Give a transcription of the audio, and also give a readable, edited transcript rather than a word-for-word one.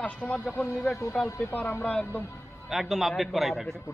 Customer যখন নিবে, total paper আমরা একদম একদম আপডেট করাই থাকবে।